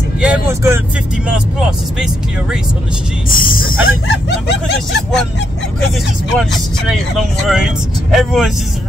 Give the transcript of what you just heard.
Yeah, everyone's going 50 miles plus. It's basically a race on the street. And because it's just one straight long road, everyone's just